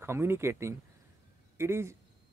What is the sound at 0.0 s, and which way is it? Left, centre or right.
Speech, right.